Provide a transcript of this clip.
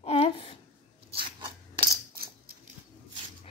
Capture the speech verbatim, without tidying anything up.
F.